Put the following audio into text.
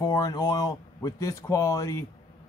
For an oil with this quality.